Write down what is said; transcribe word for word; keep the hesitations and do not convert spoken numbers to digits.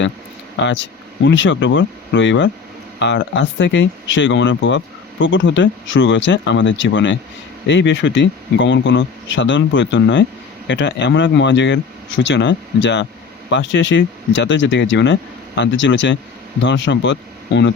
আজ উনিশে অক্টোবর রবিবার, আর আজ থেকেই সেই গমনের প্রভাব প্রকট হতে শুরু করেছে আমাদের জীবনে। এই বৃহস্পতি গমন কোনো সাধারণ পরিবর্তন নয়, এটা এমন এক মহাযোগের সূচনা যা পাঁচটি রাশির জাতক জাতিকার জীবনে আনতে চলেছে ধন সম্পদ, উন্নতি।